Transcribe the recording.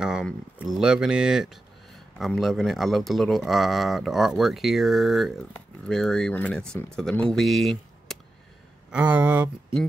Loving it. I'm loving it. I love the little the artwork here. Very reminiscent to the movie. You can